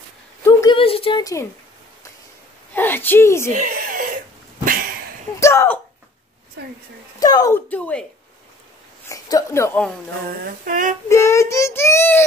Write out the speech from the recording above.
Don't give us attention. Ah, Jesus. Don't! Sorry. Don't do it. Don't, no, oh no.